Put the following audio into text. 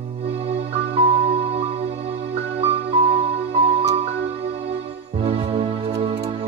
(no speech)